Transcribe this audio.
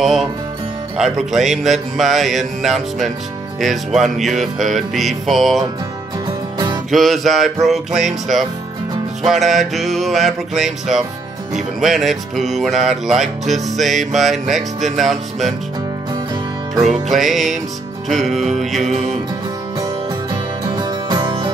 I proclaim that my announcement is one you've heard before. 'Cause I proclaim stuff, it's what I do, I proclaim stuff, even when it's poo. And I'd like to say my next announcement proclaims to you.